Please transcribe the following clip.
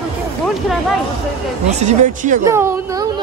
Onde que nós vai? Vamos se divertir agora. Não, não, não.